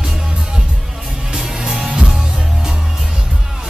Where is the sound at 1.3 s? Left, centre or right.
Centre.